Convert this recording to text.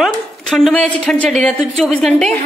ठंड में ऐसी ठंड चढ़ी रहती है 24 घंटे।